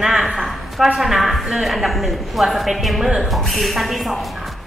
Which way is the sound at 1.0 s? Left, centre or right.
Centre.